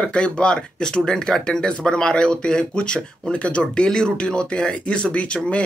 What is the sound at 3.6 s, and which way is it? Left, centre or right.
Speech, centre.